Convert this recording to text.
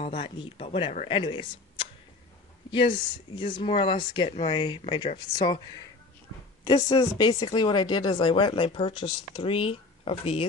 All that neat, but whatever. Anyways, yes, more or less get my drift. So this is basically what I did is I went and I purchased 3 of these.